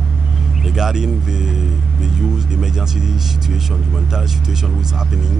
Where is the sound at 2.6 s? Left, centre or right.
Centre.